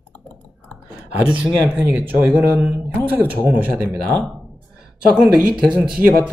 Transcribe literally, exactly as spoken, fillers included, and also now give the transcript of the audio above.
아주 중요한 표현이겠죠. 이거는 형석에도 적어 놓으셔야 됩니다. 자, 그런데 이 that은 뒤에 봤더니